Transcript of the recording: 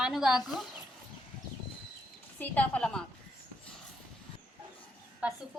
కానుగాకు, సీతాఫలమాకు, పసుపు.